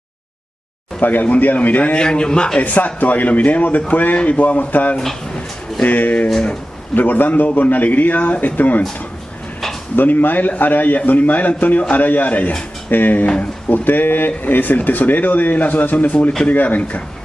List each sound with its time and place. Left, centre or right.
1.2 s a man's voice: left
2.0 s a man's voice: centre
2.6 s a man's voice: left
9.9 s a man's voice: left
16.1 s a man's voice: left